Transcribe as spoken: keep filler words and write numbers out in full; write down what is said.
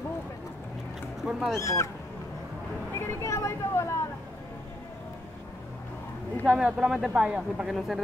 Forma de pote. Y que que la volada. Y mira, tú la metes para ahí así para que no se